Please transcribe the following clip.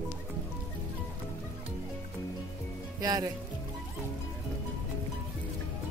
யாரு?